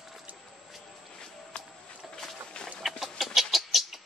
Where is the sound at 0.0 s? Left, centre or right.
Centre.